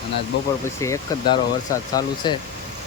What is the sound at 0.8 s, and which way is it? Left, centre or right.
Speech, centre.